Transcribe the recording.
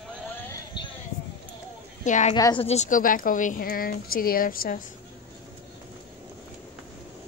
Yeah, I guess I'll just go back over here and see the other stuff.